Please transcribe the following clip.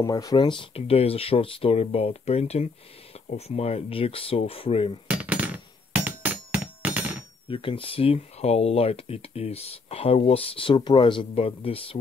My friends, today is a short story about painting of my jigsaw frame. You can see how light it is. I was surprised by this.